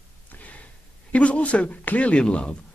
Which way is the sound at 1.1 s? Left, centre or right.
Centre.